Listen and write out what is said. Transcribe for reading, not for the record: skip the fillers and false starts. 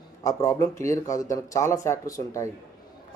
ఆ problem clear కాదు. దానికి చాలా ఫ్యాక్టర్స్ ఉంటాయి.